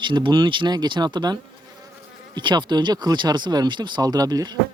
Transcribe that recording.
Şimdi bunun içine geçen hafta ben 2 hafta önce kılıç arısı vermiştim. Saldırabilir.